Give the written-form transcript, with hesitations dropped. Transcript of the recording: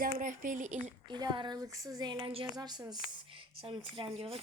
Rehberi ile aralıksız eğlence yazarsanız sanırım Trendyol'a.